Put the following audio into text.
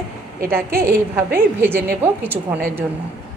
এটাকে এইভাবেই ভেজে নেব কিছুক্ষণের জন্য।